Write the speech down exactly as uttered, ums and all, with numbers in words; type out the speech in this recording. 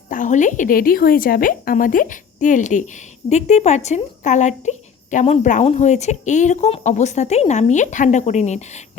তাহলেই রেডি হয়ে যাবে আমাদের তেলটি। দেখতেই পাচ্ছেন কালারটি কেমন ব্রাউন হয়েছে। এইরকম অবস্থাতেই নামিয়ে ঠান্ডা করে নিন।